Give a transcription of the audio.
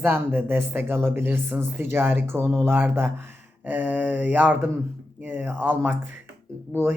De destek alabilirsiniz ticari konularda yardım almak bu.